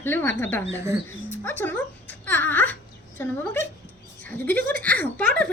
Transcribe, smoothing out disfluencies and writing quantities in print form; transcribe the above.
মাথা ঠান্ডা করে। ও শোনো বাবা, আহ শোনো বাবাকে সাজুগুজু করে, আহ পাউডার।